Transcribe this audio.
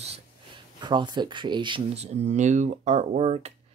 Prophet Creations new artwork.